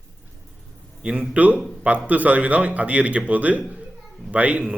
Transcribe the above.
Into 10% அதிகரிக்க போது by.